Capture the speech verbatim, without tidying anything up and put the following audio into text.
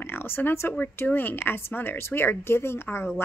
else. And that's what we're doing as mothers. We are giving our